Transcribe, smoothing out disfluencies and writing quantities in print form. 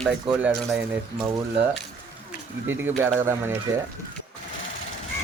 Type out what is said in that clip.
కోళ్ళు ఏడున్నాయి అనేసి మా ఊళ్ళో ఇటు పోయి అడగదామనేసి.